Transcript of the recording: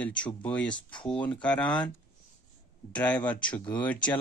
چھُ بٲیِس فون کران۔ ڈرایور چھُ گٲڑۍ چلاوان۔